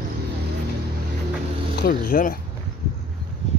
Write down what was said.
ندخل للجامع.